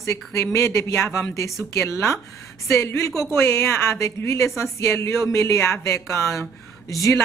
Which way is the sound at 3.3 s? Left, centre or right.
Left.